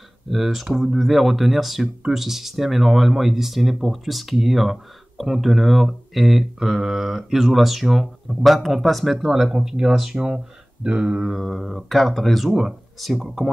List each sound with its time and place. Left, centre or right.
0.3 s speech: centre
10.1 s speech: right
11.2 s speech: centre